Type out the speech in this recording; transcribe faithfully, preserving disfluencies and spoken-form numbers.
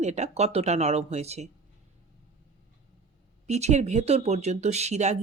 এটা কতটা নরম হয়েছে। পিঠের ভেতর পর্যন্ত শিরা।